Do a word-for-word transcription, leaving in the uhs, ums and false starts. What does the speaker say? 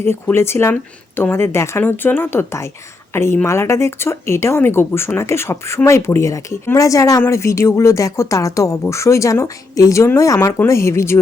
থেকে খুলেছিলাম তোমাদের দেখানোর জন্য, তো তাই। আর এই মালাটা দেখছো, এটাও আমি গোপুসোনাকে সবসময় পরিয়ে রাখি। তোমরা যারা আমার ভিডিওগুলো দেখো তারা তো অবশ্যই জানো, এই জন্যই আমার কোনো হেভি।